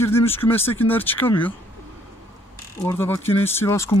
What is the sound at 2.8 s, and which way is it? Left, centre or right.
Speech, centre.